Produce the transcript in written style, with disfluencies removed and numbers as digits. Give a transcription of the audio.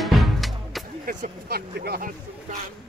That's a fucking awesome.